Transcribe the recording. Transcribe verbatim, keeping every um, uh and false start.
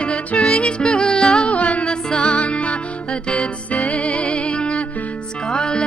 The trees grew low and the sun did sing. Scarlet.